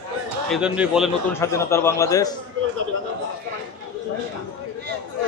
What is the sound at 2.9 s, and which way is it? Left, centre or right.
Speech, right.